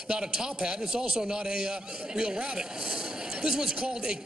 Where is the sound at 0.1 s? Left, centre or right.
Right.